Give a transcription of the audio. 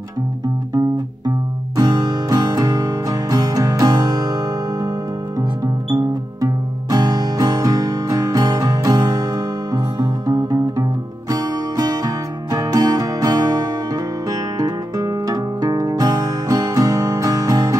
(no speech)